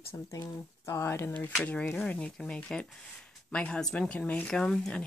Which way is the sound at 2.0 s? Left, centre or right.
Centre.